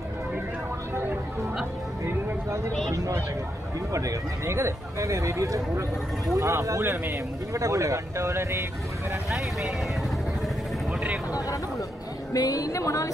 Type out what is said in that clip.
Inverter එක. මේකද? නෑ නෑ, radiator cooler. ආ, කූලර් මේ ඉන්වර්ටර් කූලර් එක. කන්ට්‍රෝලර් එක කූල් කරන්නයි මේ මෝටරේ කූල් කරන්න පුළුවන්. මේ ඉන්නේ මොනාලිසා.